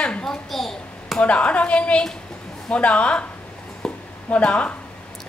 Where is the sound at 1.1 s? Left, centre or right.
Left.